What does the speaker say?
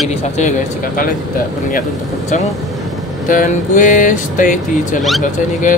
Kiri saja ya guys jika kalian tidak berniat untuk kenceng. Dan gue stay di jalan saja nih guys.